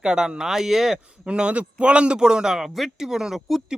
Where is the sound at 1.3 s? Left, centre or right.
Right.